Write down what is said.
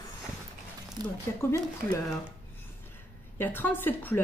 Donc, il y a combien de couleurs? Il y a 37 couleurs.